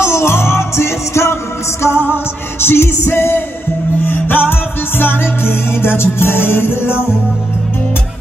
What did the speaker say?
Heart is covered with scars. She said, life is not a game that you played alone.